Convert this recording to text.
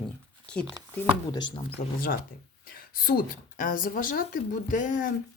Кіт, ти не будеш нам заважати. Суд. Заважати буде.